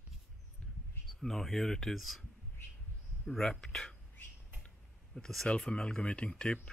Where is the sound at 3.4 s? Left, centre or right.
Centre.